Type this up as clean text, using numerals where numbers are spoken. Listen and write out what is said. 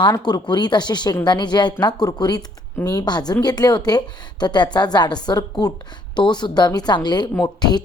छान कुरकुरीत असे शेंगदाणे जे आहेत ना, कुरकुरीत मी भाजून घेतले होते, तर त्याचा जाडसर कूट तो सुद्धा मी चांगले मोठे.